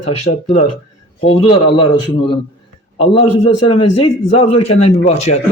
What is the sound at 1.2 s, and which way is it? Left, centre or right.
Speech, left.